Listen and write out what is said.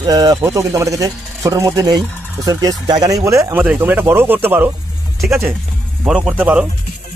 হতো, কিন্তু আমাদের কাছে ছোটোর মধ্যে নেই, এসব কেস জায়গা নেই বলে আমাদের এই। তোমরা এটা বড়ও করতে পারো, ঠিক আছে, বড় করতে পারো।